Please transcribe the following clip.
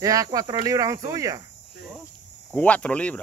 Esas 4 libras son suyas. 4 libras.